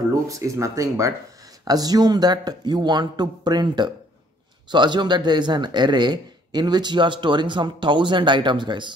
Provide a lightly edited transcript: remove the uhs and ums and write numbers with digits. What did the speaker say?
Loops is nothing but assume that you want to print. So assume that there is an array in which you are storing some 1000 items, guys.